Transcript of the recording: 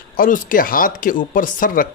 और उसके हाथ के ऊपर सर रख।